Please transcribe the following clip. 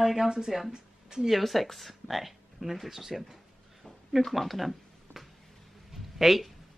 Det är ganska sent. 10 över 6. Nej, men inte så sent. Nu kommer Anton hem. Hej!